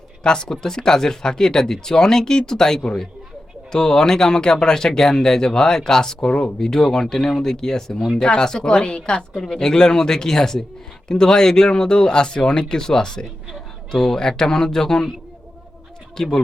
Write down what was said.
কাজ করতেছি, কাজের ফাঁকে এটা দিচ্ছি। অনেকেই তো তাই করে। তো অনেক আমাকে আবার একটা জ্ঞান দেয় যে ভাই কাজ করো, ভিডিও কন্টেন্টের মধ্যে কি আছে, মন দিয়ে কাজ করো, কাজ করবে, এগুলোর মধ্যে কি আছে। কিন্তু ভাই এগুলোর মধ্যেও আছে, অনেক কিছু আছে। তো একটা মানুষ যখন কি বলবো।